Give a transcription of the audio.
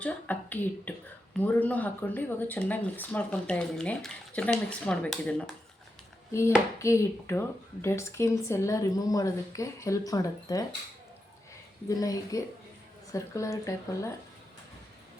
ಅಕ್ಕಿ ಹಿಟ್ಟು ಮೂರನ್ನು ಹಾಕ್ಕೊಂಡು ಇವಾಗ ಚೆನ್ನಾಗಿ ಮಿಕ್ಸ್ ಮಾಡ್ಕೊತಾ ಇದ್ದೀನಿ. ಚೆನ್ನಾಗಿ ಮಿಕ್ಸ್ ಮಾಡಬೇಕು ಇದನ್ನು. ಈ ಅಕ್ಕಿ ಹಿಟ್ಟು ಡೆಡ್ ಸ್ಕಿನ್ಸ್ ಎಲ್ಲ ರಿಮೂವ್ ಮಾಡೋದಕ್ಕೆ ಹೆಲ್ಪ್ ಮಾಡುತ್ತೆ. ಇದನ್ನು ಹೀಗೆ ಸರ್ಕ್ಯುಲರ್ ಟೈಪೆಲ್ಲ.